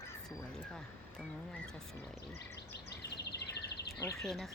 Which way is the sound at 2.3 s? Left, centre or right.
Left.